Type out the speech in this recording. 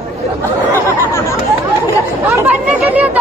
हम बनने के लिए।